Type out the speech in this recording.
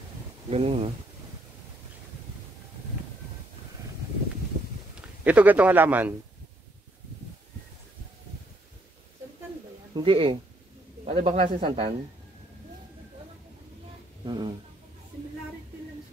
Ganun, no? Ito ganitong halaman. Santan ba yan? Hindi eh. Ano ba klase santan? Mm. Similarity lang.